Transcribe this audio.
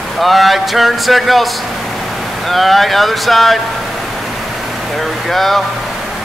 All right, turn signals. All right, other side. There we go.